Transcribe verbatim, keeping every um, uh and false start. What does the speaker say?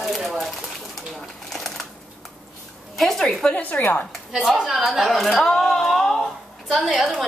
History. Put history on. History's not on that one. Oh. It's on the other one.